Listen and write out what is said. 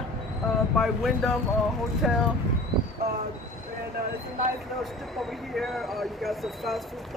By Wyndham Hotel. And it's a nice little strip over here. You got some fast food.